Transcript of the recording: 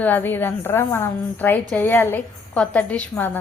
అది ఇది అంటారా, మనం ట్రై చేయాలి కొత్త డిష్ మాది.